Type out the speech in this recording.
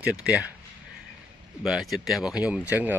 ជិតផ្ទះបាទជិតផ្ទះរបស់ខ្ញុំអញ្ចឹង។